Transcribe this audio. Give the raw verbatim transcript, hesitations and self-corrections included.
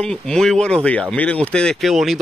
Muy buenos días. Miren ustedes qué bonito.